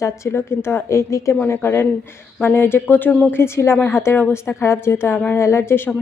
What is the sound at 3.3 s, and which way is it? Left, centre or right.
A woman's voice, left.